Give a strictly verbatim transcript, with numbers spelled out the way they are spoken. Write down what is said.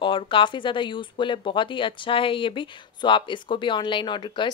और काफ़ी ज़्यादा यूज़फुल है, बहुत ही अच्छा है ये भी। सो आप इसको भी ऑनलाइन ऑर्डर कर।